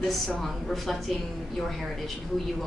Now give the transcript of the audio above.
This song reflecting your heritage and who you